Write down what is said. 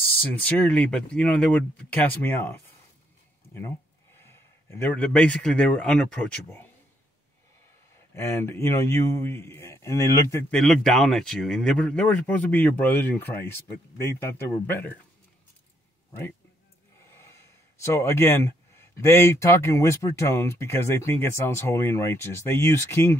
Sincerely, but, you know, they would cast me off, you know. And they were unapproachable. And, you know, they looked down at you, and they were supposed to be your brothers in Christ, but they thought they were better, right? So again, they talk in whisper tones because they think it sounds holy and righteous. They use King